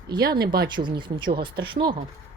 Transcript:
Я не бачу в них нічого страшного.